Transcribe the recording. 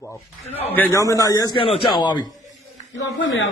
ကဲညောင်ပင်သာရဲစခန်းတော့ကျသွားပြီ။ ဒီကောင်ဖွင့်မရ။